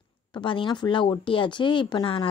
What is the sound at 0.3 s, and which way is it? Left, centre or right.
A woman's voice, centre.